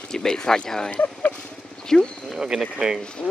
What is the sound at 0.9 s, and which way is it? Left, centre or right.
Speech, left.